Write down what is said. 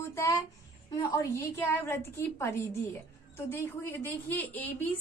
होता है और ये क्या है, वृत्त की परिधि है। तो देखिए AB।